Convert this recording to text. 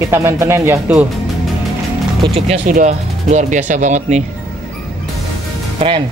Kita maintenance ya tuh. Pucuknya sudah luar biasa banget nih. Keren.